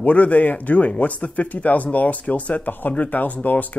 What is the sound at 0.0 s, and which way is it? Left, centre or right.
Speech, left.